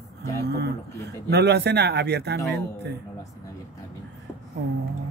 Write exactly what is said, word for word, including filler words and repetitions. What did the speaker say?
Ya es como los clientes de No lo hacen a- abiertamente. No, no lo hacen abiertamente. Oh.